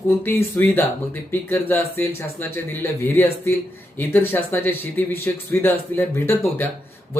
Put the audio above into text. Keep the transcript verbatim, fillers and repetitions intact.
कोणतीही सुविधा, मग ते पीक कर्ज असेल, शासनाच्या दिलेल्या विहिरी असतील, इतर शासनाच्या शेतीविषयक सुविधा असतील, ह्या भेटत नव्हत्या.